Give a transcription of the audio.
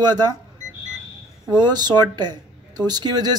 हुआ था वो शॉर्ट है, तो उसकी वजह।